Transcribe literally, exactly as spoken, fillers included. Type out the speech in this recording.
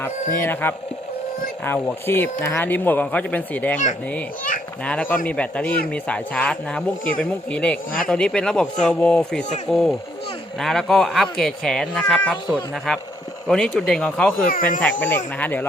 นี่นะครับ อ่าหัวคีบนะฮะรีโมทของเขาจะเป็นสีแดงแบบนี้นะแล้วก็มีแบตเตอรี่มีสายชาร์จนะฮะบุ้งกีเป็นบุ้งกีเหล็กนะตัวนี้เป็นระบบ servo feed screw นะแล้วก็อัปเกรดแขนนะครับพับสุดนะครับ ตัวนี้จุดเด่นของเขาคือเป็น track เป็นเหล็กนะฮะเดี๋ยวเรา